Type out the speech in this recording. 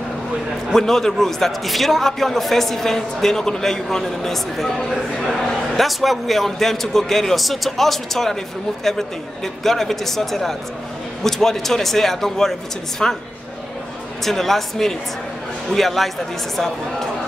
We know the rules that if you don't appear on your first event, they're not going to let you run in the next event. That's why we were on them to go get it. So to us, we thought that they've removed everything. They've got everything sorted out. With what they told us, say, I don't worry, everything is fine. Till the last minute, we realized that this has happened.